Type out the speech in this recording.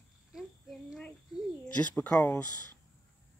Something right here. Just because.